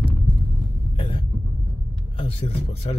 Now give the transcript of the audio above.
Era els irresponsables.